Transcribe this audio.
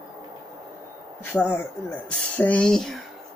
So let's see.